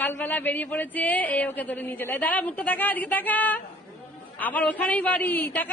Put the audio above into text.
সকালবেলা বেরিয়ে পড়েছে, এ ওকে ধরে নিয়ে চলে। দাঁড়া, মুখটা দেখা, এদিকে দেখা, আমার ওখানেই বাড়ি, টাকা।